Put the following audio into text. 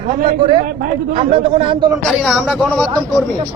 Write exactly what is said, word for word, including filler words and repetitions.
হামলা করে। আমরা তো কোনো আন্দোলনকারী না, আমরা গণমাধ্যম কর্মী।